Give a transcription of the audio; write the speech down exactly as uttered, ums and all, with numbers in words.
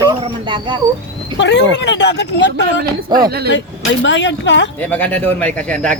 Pareho naman ang dagat mo ito. Oh. May, may bayad pa. Eh, maganda doon, may kasi ang dagat.